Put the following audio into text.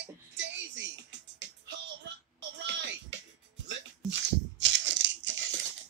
Daisy. All right. All right.